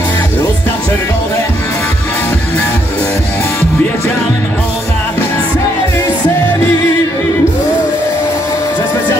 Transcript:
Usta czerwone. Wiedziałem, ona serce mi. Ze specjalną.